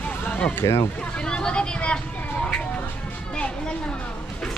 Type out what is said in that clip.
Okay, now.